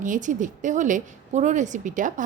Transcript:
বানিয়েছি দেখতে হলে পুরো রেসিপিটা।